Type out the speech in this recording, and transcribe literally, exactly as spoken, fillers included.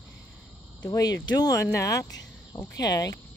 The way you're doing that, okay.